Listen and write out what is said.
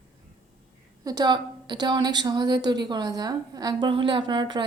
এটা অনেক সহজে তৈরি করা যায়, একবার হলে আপনারা ট্রাই।